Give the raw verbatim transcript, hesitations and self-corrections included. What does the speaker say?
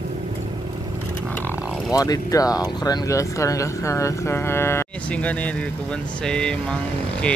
Ah, wadidaw, keren guys, keren guys, keren guys, keren. Ini singgah nih di kebun Semangke.